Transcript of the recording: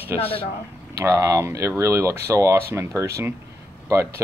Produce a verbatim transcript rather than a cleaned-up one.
Not at all. Um, it really looks so awesome in person, but.